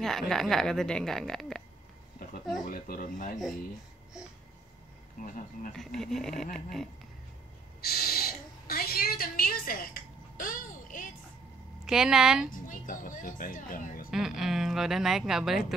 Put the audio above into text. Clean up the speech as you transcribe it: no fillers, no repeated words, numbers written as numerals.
Enggak, kata dia, enggak. Takut nggak boleh turun lagi. I hear the music. Ooh, it's Kenan. Takut dipegang. Kalau udah naik nggak boleh.